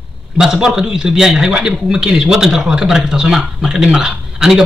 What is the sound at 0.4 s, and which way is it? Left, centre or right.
Speech, centre.